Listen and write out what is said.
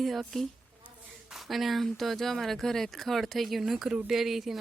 હકી. અને આમ તો જો અમારા ઘરે ખડ થઈ ગયું નખરું ડેરીથી.